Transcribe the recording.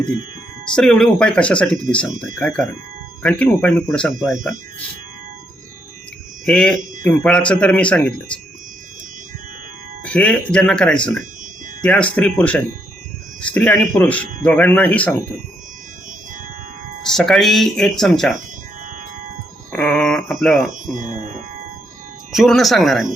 Sir, एवढे उपाय कशासाठी तुम्ही सांगताय, काय कारण? आणखीन उपाय मी पुढे सांगतो, ऐका. हे पिंपळाचं तर मी सांगितलंच. हे ज्यांना करायचं नाही त्या स्त्री पुरुषांनी, स्त्री आणि पुरुष दोघांनाही सांगतोय, सकाळी एक चमचा आपलं चूर्ण सांगणार आहे मी.